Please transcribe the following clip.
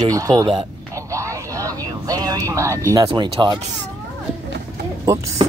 You pull that. And I love you very much. And that's when he talks. Whoops.